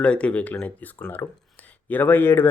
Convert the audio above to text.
అయితే వెహికల్ అనేది తీసుకున్నారు. 27,000.